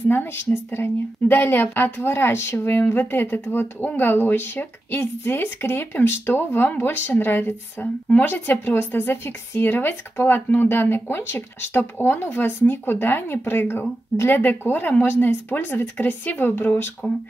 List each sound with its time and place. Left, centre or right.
0.1 s speech: left